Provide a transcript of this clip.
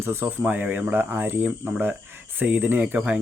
Princess of മായാവി, നമ്മുടെ ആര്യയും നമ്മുടെ സെയ്ദിനെയൊക്കെ.